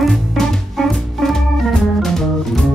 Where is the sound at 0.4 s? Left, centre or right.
Centre.